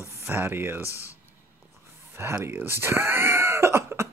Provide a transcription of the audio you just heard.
Thaddeus. Thaddeus.